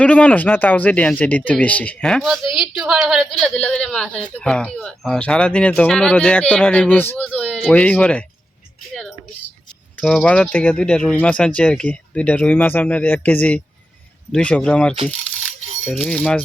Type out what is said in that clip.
ছোট মানুষ না, তাও যে আনছে তো বেশি। হ্যাঁ। একটু ঘরে ঘরে দুলা দুলা করে মাছ হয় তো। হ্যাঁ, সারাদিনে তো মনে করো যে এক তরকারি বুঝ ওই করে। তো বাজার থেকে দুইটা রুই মাছ আনছি আর কি। দুইটা রুই মাছ আপনার 1 কেজি 200 গ্রাম আর কি। তো রুই মাছ।